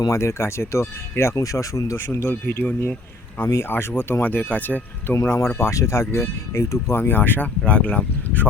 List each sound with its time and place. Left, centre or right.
0.1 s speech: left
2.2 s speech: left